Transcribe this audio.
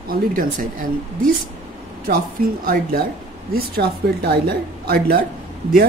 Only return side. And this troughing idler, this trough belt idler, there